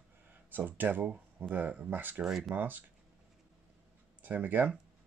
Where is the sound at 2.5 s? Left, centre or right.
Right.